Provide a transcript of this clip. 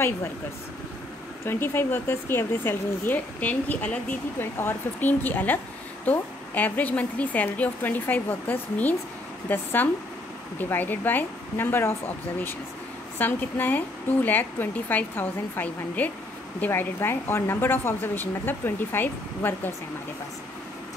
Workers, 25 workers की average salary दी है, 10 की अलग दी थी और 15 की अलग। तो average monthly salary of 25 workers means the sum divided by number of observations. Sum कितना है 2,25,500 डिवाइडेड बाय और number of observation मतलब 25 वर्कर्स हैं हमारे पास।